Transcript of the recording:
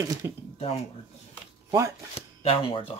Downwards. What? Downwards.